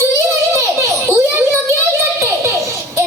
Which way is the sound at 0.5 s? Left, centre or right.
Right.